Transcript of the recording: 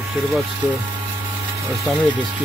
Observați că asta nu e deschis.